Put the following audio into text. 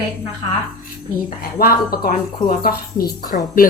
ๆนะคะ มีแต่ว่าอุปกรณ์ครัวก็มีครบเลย